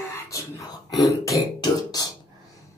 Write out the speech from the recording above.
Tu m'auras.